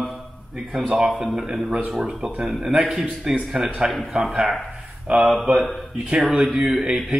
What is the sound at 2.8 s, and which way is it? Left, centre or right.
Speech, right.